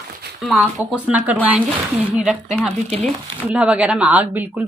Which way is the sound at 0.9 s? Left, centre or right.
Centre.